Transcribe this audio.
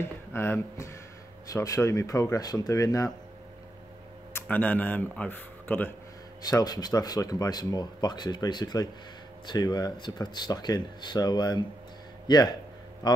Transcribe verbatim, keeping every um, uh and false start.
Um, so I'll show you my progress on doing that, and then um, I've got to sell some stuff so I can buy some more boxes basically to uh, to put stock in. So um, yeah.